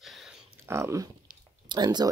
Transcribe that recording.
And so